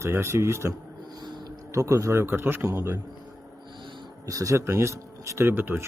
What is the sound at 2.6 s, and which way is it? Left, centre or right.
Speech, right.